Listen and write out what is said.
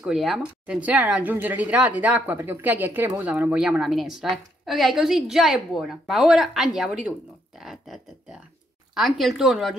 Mescoliamo. Attenzione a non aggiungere litrati d'acqua perché ok che è cremosa ma non vogliamo una minestra, eh. Ok, così già è buona. Ma ora andiamo di tonno. Ta ta ta ta. Anche il tonno lo